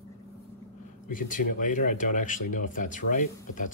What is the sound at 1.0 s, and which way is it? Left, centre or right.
Speech, left.